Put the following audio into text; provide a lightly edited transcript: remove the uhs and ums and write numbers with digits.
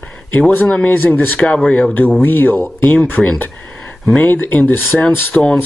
It was an amazing discovery of the wheel imprint made in the sandstone.